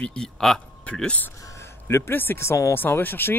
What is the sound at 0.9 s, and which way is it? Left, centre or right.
Speech, left.